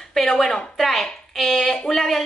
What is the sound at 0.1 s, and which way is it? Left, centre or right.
A woman's voice, centre.